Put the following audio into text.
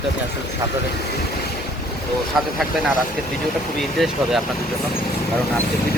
আমি আসলে সাঁতরে গেছি। তো সাথে থাকবেন। আর আজকের ভিডিওটা খুবই ইন্টারেস্ট হবে আপনাদের জন্য, কারণ আজকের ভিডিও।